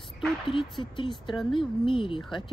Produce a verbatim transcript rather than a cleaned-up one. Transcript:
сто тридцать три страны в мире хотят.